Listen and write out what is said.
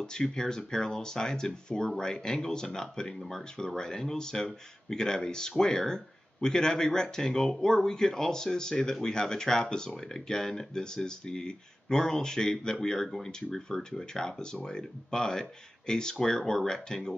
Two pairs of parallel sides and four right angles. I'm not putting the marks for the right angles, so we could have a square, we could have a rectangle, or we could also say that we have a trapezoid. Again, this is the normal shape that we are going to refer to a trapezoid, but a square or rectangle.